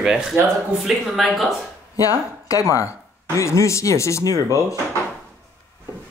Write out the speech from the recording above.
Weg. Je had een conflict met mijn kat? Ja, kijk maar. Nu is hier, ze is nu weer boos.